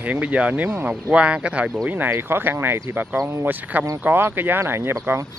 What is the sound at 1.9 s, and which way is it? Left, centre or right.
Speech, right.